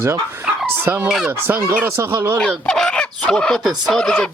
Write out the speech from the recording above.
Sen var ya, sen kara sakal var ya, sohbet et sadece.